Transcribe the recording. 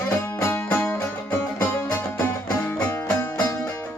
(no speech)